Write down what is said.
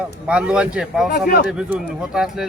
बांधवांचे पावसामध्ये भिजून होत असलेले.